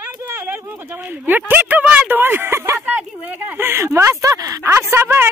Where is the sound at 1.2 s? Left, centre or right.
Right.